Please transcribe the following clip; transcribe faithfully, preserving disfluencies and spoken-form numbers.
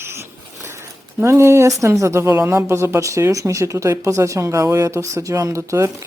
No nie jestem zadowolona, bo zobaczcie, już mi się tutaj pozaciągało. Ja to wsadziłam do torebki.